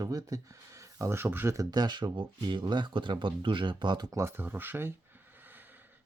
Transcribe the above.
Жити. Але щоб жити дешево і легко, треба дуже багато вкласти грошей.